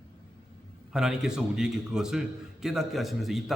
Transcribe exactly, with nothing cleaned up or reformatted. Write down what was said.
하나님께서 우리에게 그것을 깨닫게 하시면서 이 땅.